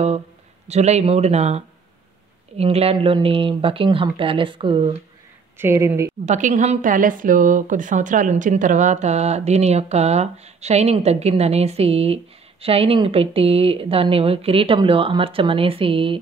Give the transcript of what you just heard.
July 3న ఇంగ్లాండ్లోని Buckingham ప్యాలెస్కు చేరింది. Buckingham ప్యాలెస్లో కొద్ది సంవత్సరాలు ఉంచిన తర్వాత దీని యొక్క షైనింగ్ తగ్గిందనేసి షైనింగ్ పెట్టి దాన్ని కిరీటంలో అమర్చమనేసి.